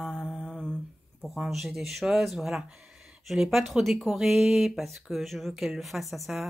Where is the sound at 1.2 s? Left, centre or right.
Centre.